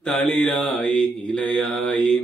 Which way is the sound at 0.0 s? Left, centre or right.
Centre.